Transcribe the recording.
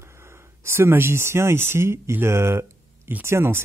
Ce magicien ici, il tient dans ses